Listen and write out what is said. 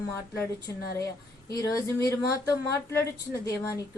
మాట్లాడుచున్నారయ్యా. ఈరోజు మీరు మాతో మాట్లాడుచున్న దేవానికి.